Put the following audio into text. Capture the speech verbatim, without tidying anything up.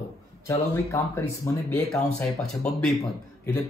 ચાલો, હું એક કામ કરીશ. મને બે કૌંસ આપ્યા છે, બબ્બે પદ, એટલે.